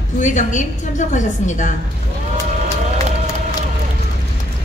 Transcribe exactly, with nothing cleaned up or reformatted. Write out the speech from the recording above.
부회장님 참석하셨습니다.